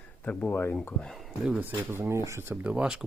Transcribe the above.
Так буває інколи. Дивлюся і розумію, що це буде важко.